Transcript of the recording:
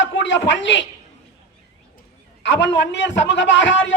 கூடிய பள்ளி அவன் வன்னியர் சமூகமாக.